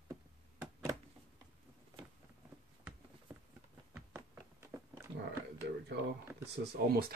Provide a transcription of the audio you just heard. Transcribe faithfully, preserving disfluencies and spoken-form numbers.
All right, there we go. This is almost